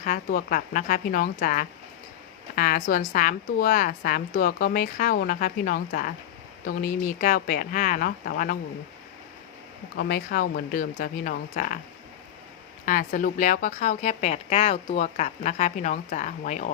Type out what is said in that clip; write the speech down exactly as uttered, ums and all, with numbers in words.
คะ ตัวกลับนะคะ พี่น้องจ๋า อ่าส่วน สาม ตัว สาม ตัวก็ไม่เข้านะคะ พี่น้องจ๋าตรงนี้มี เก้าแปดห้า เนาะแต่ว่าน้องอุ๋ง ก็ไม่เข้าเหมือนเดิมจ้ะพี่น้องจ๋า อ่าสรุปแล้วก็เข้าแค่ แปดเก้า ตัวกลับนะคะ พี่น้องจ๋าหวยออก